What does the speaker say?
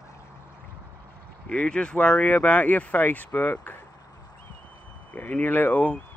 You just worry about your Facebook, getting your little